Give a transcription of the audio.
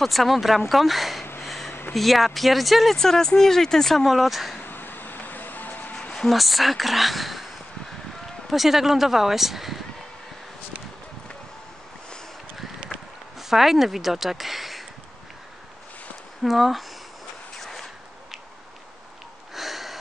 Pod samą bramką. Ja pierdzielę, coraz niżej ten samolot. Masakra. Właśnie tak lądowałeś. Fajny widoczek. No.